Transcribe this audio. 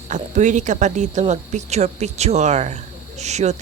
At pwede ka pa dito mag-picture-picture. Shoot.